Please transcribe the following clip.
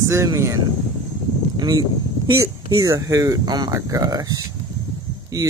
Simian. And he's a hoot. Oh my gosh. He